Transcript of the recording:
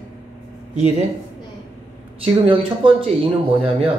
이해돼? 네. 지금 여기 첫 번째 2는 뭐냐면.